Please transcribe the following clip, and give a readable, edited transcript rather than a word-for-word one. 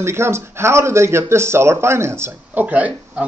Becomes, how do they get this seller financing? Okay, I'm